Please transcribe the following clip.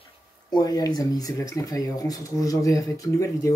Ouais les amis, c'est Black Snakefire, on se retrouve aujourd'hui avec une nouvelle vidéo.